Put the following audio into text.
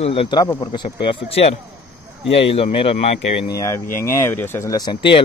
El trapo porque se podía asfixiar. Y ahí lo miro, el man que venía bien ebrio, o sea, se le sentía.